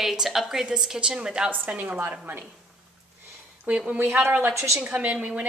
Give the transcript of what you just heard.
To upgrade this kitchen without spending a lot of money. When we had our electrician come in, we went